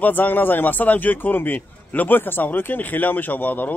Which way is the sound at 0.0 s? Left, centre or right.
Left.